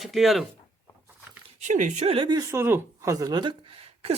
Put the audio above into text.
Açıklayalım. Şimdi şöyle bir soru hazırladık.